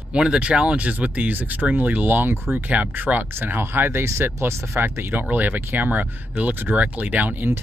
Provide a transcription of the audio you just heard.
One of the challenges with these extremely long crew cab trucks and how high they sit, plus the fact that you don't really have a camera that looks directly down into